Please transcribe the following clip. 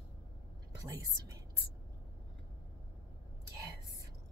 Placement. Yes.